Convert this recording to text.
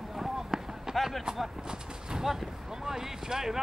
Hai, Alberto, bate. Bate. Mă, aici ai.